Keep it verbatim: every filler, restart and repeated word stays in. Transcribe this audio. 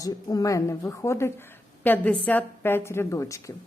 У мене виходить п'ятдесят п'ять рядочків.